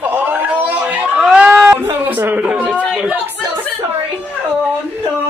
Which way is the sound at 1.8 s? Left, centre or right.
Right.